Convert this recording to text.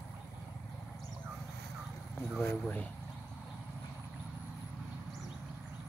Guay guay.